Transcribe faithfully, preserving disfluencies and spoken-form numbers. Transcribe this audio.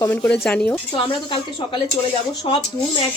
Comment করে জানিও। তো আমরা তো কালকে সকালে চলে যাব, সব ধুম এক।